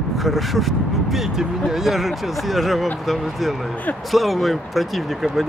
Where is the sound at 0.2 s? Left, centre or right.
Centre.